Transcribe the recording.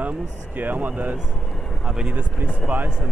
Ramos, que é uma das avenidas principais.